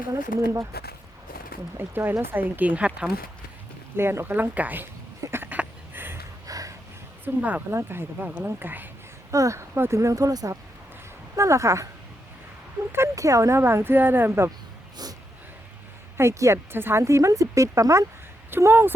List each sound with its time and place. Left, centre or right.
0.1 s speech: right
1.8 s speech: right
3.9 s speech: right
5.2 s a sound: right
6.5 s a sound: right
7.3 s speech: right
9.3 s speech: right
12.9 s speech: right
16.1 s speech: right
18.5 s speech: right